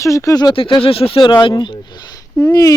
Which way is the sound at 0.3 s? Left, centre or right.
Left.